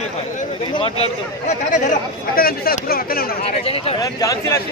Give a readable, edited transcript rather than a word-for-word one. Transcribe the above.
మాట్లాడుతూ. ఝాన్సీ.